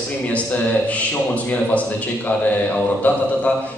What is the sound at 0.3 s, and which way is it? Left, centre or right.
A man's voice, left.